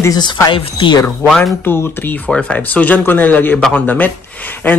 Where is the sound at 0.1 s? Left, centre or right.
Left.